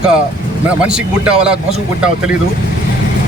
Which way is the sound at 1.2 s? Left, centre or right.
Centre.